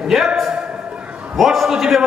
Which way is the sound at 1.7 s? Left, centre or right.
Centre.